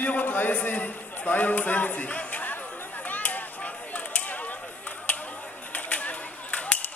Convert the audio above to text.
34,62.